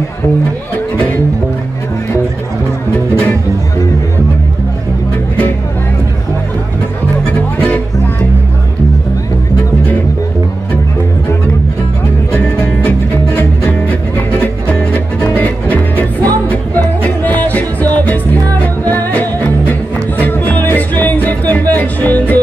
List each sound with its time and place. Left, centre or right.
7.5 s music: centre
12.3 s music: centre